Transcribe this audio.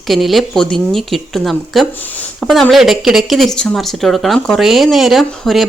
ചിക്കനിൽ പൊതിഞ്ഞ് കിട്ടും നമുക്ക്. അപ്പോൾ നമ്മൾ ഇടയ്ക്കിടയ്ക്ക് തിരിച്ചു മറിച്ചിട്ട് കൊടുക്കണം. കുറേ നേരം ഒരേ